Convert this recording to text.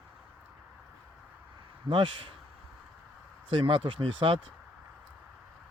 Наш цей маточний сад.